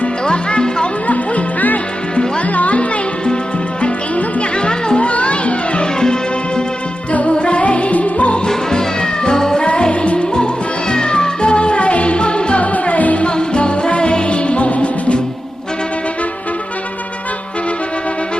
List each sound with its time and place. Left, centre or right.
0.3 s music: left
1.0 s music: left
4.9 s children playing: left
7.1 s music: left
8.4 s music: left
9.6 s music: left
12.8 s music: left
13.2 s music: left